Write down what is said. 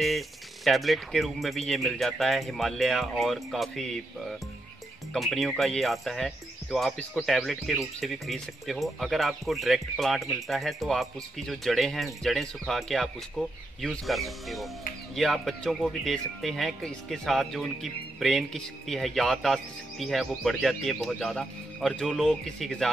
Tablet के रूप में भी ये मिल जाता है, हिमालय और काफ़ी कंपनियों का ये आता है, तो आप इसको टैबलेट के रूप से भी खरीद सकते हो। अगर आपको डायरेक्ट प्लांट मिलता है तो आप उसकी जो जड़ें हैं, जड़ें सुखा के आप उसको यूज़ कर सकते हो। ये आप बच्चों को भी दे सकते हैं कि इसके साथ जो उनकी ब्रेन की शक्ति है, याददाश्त शक्ति है, वो बढ़ जाती है बहुत ज़्यादा। और जो लोग किसी एग्ज़ाम